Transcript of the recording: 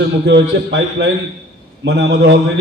মুখে হয়েছে। পাইপলাইন মানে আমাদের অলরেডি।